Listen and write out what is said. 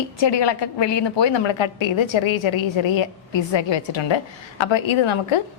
ചെടികളൊക്കെ വെളിയിൽ നിന്ന് പോയി നമ്മൾ കട്ട് ചെയ്ത് ചെറിയ ചെറിയ ചെറിയ പീസസാക്കി വെച്ചിട്ടുണ്ട്. അപ്പോൾ ഇത് നമുക്ക്